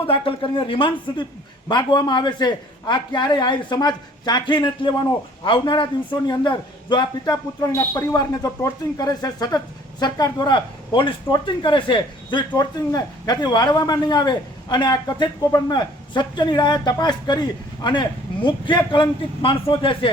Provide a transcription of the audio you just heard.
દાખલ કરીને રિમાન્ડ સુધી માગવામાં આવે છે. આ ક્યારેય આહિર સમાજ ચાખી નથી લેવાનો. આવનારા દિવસોની અંદર જો આ પિતા પુત્રના પરિવારને જો ટોર્ચિંગ કરે છે, સતત સરકાર દ્વારા પોલીસ ટોર્ચિંગ કરે છે, જો એ ટોર્ચિંગને ત્યાંથી વાળવામાં નહીં આવે અને આ કથિત કૌભાંડમાં સત્યની રાહે તપાસ કરી અને મુખ્ય કલંકિત માણસો જે છે.